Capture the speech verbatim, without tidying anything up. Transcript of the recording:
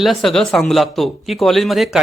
सगळं सांगू लागतो की कॉलेजमध्ये काय.